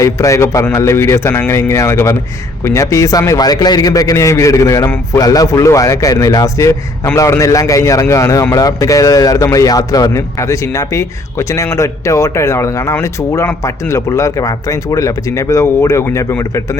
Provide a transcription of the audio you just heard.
അഭിപ്രായമൊക്കെ പറഞ്ഞു, നല്ല വീഡിയോസാണ് അങ്ങനെ ഇങ്ങനെയാണെന്നൊക്കെ പറഞ്ഞ്. കുഞ്ഞാപ്പി ഈ സമയം വഴക്കിലായിരിക്കുമ്പോഴൊക്കെയാണ് ഞാൻ വീഡിയോ എടുക്കുന്നത്, കാരണം അല്ല ഫുള്ള് വഴക്കായിരുന്നു. ലാസ്റ്റ് നമ്മൾ അവിടെ നിന്ന് എല്ലാം കഴിഞ്ഞ് ഇറങ്ങുകയാണ്. നമ്മളെ എല്ലായിടത്തും നമ്മൾ യാത്ര പറഞ്ഞു. അത് ചിന്നാപ്പി കൊച്ചിനെ അങ്ങോട്ട് ഒറ്റ ഓട്ടമായിരുന്നു അവിടെ നിന്ന്. കാരണം അവന് ചൂടാണ് പറ്റുന്നില്ല, പിള്ളേർക്ക് അത്രയും ചൂടില്ല. അപ്പോൾ ചിന്നാപ്പി ഇത് ഓടുക കുഞ്ഞാപ്പി അങ്ങോട്ട് പെട്ടെന്ന്.